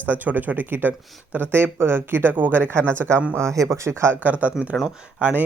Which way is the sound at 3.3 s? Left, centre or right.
Right.